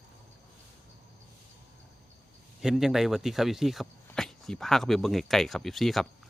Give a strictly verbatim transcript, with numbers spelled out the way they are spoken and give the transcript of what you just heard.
เห็นยังไงวะติครับ FC ครับไปสิพาเข้าไปเบิ่งใกล้ๆครับ FC ครับ